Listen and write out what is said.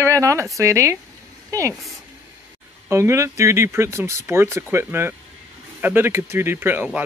Right on it, sweetie. Thanks. I'm gonna 3D print some sports equipment. I bet I could 3D print a lot.